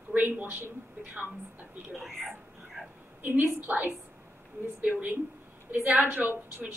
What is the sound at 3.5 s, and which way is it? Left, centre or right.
A woman's voice, right.